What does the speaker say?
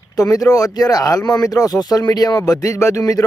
તો મિત્રો, અત્યારે હાલમાં મિત્રો સોશિયલ મીડિયામાં બધી જ બાજુ મિત્રો.